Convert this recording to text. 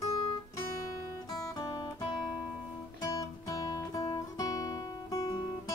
(no speech)